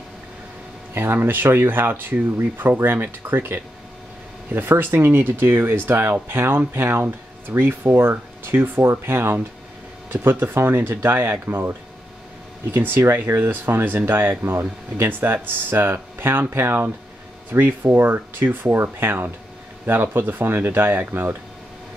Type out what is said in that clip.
And I'm going to show you how to reprogram it to Cricket. The first thing you need to do is dial pound pound 3424 pound to put the phone into diag mode. You can see right here this phone is in diag mode. Against that's pound pound 3424 pound. That'll put the phone into diag mode.